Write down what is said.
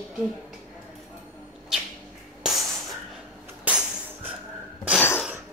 It.